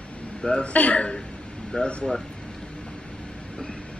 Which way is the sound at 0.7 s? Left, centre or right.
Left.